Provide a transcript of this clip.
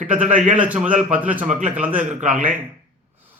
கிட்டத்தட்ட 7 லட்சம் முதல் 10 லட்சம் மக்கள் கலந்து இருக்கிறாங்களே.